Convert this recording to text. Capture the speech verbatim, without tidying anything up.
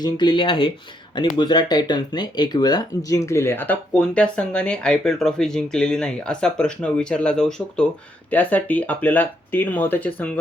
जिंकलेली आहे आणि गुजरात टायटन्सने एक वेळा जिंकलेली आहे. आता कोणत्या संघाने I P L trophy जिंकलेली नाही असा प्रश्न विचारला जाऊ शकतो. त्यासाठी आपल्याला तीन महत्त्वाचे संघ.